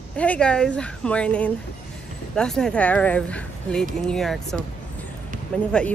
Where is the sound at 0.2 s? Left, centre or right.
Centre.